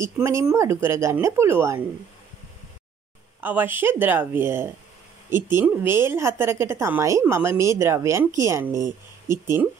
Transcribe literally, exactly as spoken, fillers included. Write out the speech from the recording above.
ඉක්මනින්ම අඩු කරගන්න පුළුවන්. අවශ්‍ය ද්‍රව්‍ය. ඉතින් වේල් හතරකට තමයි මම මේ ද්‍රව්‍යයන් කියන්නේ. ඉතින්.